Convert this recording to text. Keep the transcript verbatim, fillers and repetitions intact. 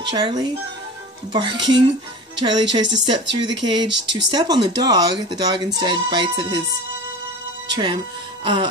Charlie, barking. Charlie tries to step through the cage to step on the dog. The dog instead bites at his trim. Uh,